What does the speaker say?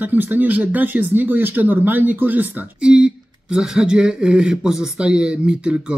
Takim stanie, że da się z niego jeszcze normalnie korzystać. I w zasadzie pozostaje mi tylko